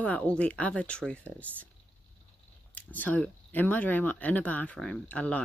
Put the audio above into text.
Are all the other truthers. So in my dream, I'm in a bathroom alone.